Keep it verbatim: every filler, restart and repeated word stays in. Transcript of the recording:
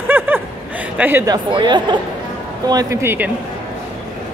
I hid that for you. Don't want anything peeking.